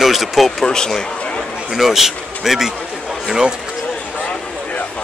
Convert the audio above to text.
Knows the Pope personally. Who knows? Maybe, you know.